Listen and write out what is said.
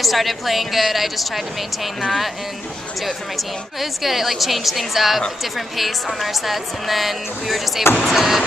I started playing good. I just tried to maintain that and do it for my team. It was good. It changed things up, different pace on our sets, and then we were just able to